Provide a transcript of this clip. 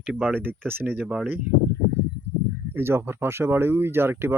একটি বাড়ি দেখতেছেন, এই যে বাড়ি, এই যে অপর পাশে বাড়ি, ওই যে আরেকটি বাড়ি।